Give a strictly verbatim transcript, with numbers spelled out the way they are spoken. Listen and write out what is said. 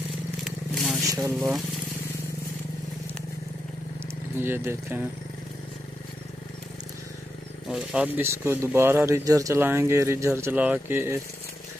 माशाल्लाह ये देखें। और अब इसको दोबारा रिजर चलाएंगे, रिजर चला के।